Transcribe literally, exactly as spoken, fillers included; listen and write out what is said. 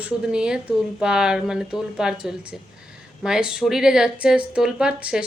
ওষুধ নিয়ে তোলপাড়, মানে তোলপাড় চলছে। মায়ের শরীরে যাচ্ছে তোলপাড়, সে।